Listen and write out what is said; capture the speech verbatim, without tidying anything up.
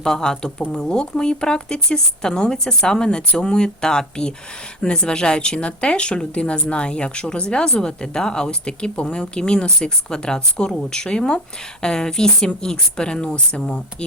Багато помилок в моїй практиці становиться саме на цьому етапі, незважаючи на те, що людина знає, як що розв'язувати, да, а ось такі помилки: мінус х квадрат скорочуємо, вісім ікс переносимо і